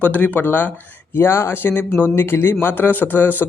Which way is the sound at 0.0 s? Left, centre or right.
Left.